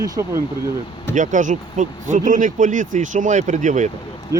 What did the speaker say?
Що повинен пред'явити? Я кажу, сотрудник поліції, що має пред'явити?